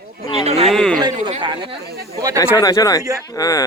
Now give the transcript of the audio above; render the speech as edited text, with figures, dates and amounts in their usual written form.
เมื่อกี้เจ้านายผมก็ไม่ดูหลักฐานครับเพราะว่า ไหนโชว์หน่อยโชว์หน่อย